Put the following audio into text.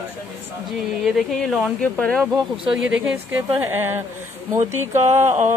जी ये देखें, ये लॉन के ऊपर है और बहुत खूबसूरत। ये देखें इसके ऊपर मोती का और।